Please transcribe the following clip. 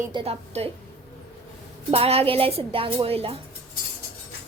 इथे तापतोय. बाळा गेलाय सध्या आंघोळीला.